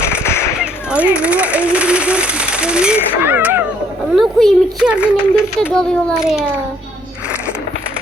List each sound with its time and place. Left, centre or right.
0.2 s firecracker: centre
0.6 s a child's voice: centre